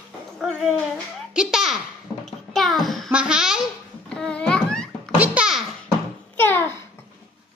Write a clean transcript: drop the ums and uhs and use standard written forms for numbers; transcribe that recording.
Kita. Kita. Mahal. Kita. Kita.